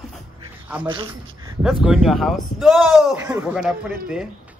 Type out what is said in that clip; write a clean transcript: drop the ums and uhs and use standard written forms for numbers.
Let's go in your house. No! We're gonna put it there.